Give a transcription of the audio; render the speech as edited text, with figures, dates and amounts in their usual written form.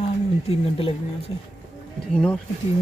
3 घंटे लगने से। तीनों।